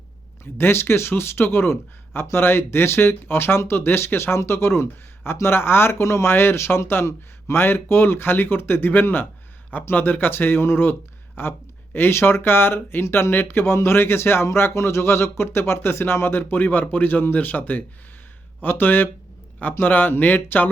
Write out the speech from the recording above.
দেশকে সুষ্ঠু করুন, আপনারা এই দেশের অশান্ত দেশকে শান্ত করুন। আপনারা আর কোনো মায়ের সন্তান মায়ের কোল খালি করতে দিবেন না। আপনাদের কাছে এই অনুরোধ। এই সরকার ইন্টারনেটকে বন্ধ রেখেছে, আমরা কোনো যোগাযোগ করতে পারতেছি না আমাদের পরিবার পরিজনদের সাথে। অতএব আপনারা নেট চালু।